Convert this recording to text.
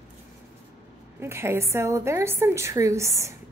Okay, so there's some truths.